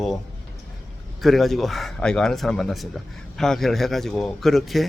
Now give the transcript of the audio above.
그래가지고 아, 이거 아는 사람 만났습니다. 파악을 해가지고 그렇게.